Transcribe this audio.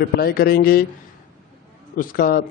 Reply करेंगे। उसका।